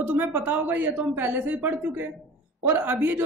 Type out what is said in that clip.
तुम्हें पता होगा, ये तो हम पहले से ही पढ़ चुके हैं। और अभी जो